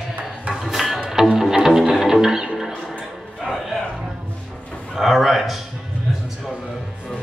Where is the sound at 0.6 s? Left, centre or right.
Centre.